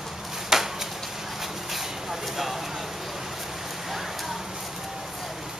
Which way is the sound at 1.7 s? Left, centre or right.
Centre.